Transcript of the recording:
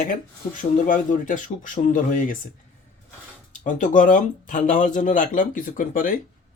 দেখেন খুব সুন্দরভাবে দড়িটা খুব সুন্দর হয়ে গেছে। অন্ত গরম ঠান্ডা হওয়ার জন্য রাখলাম, কিছুক্ষণ পরে।